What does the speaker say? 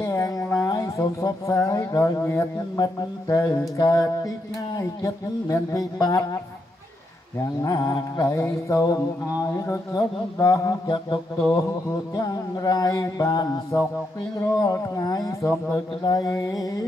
ទាំងឡាយ សូមផ្សព្វផ្សាយដល់ញាតិមិត្តទៅកើតទីឆ្ងាយ ចិត្តមានវិបត្តិយ៉ាងណាក្តី សូមឲ្យរត់សុំដោះចាកទុក្ខទោសគ្រោះចង្រៃ បានសុខរៀងរាល់ថ្ងៃ សូមដោយក្តី។